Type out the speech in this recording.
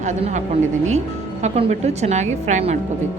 ಅದನ್ನು ಹಾಕ್ಕೊಂಡಿದ್ದೀನಿ. ಹಾಕ್ಕೊಂಡ್ಬಿಟ್ಟು ಚೆನ್ನಾಗಿ ಫ್ರೈ ಮಾಡ್ಕೋಬೇಕು.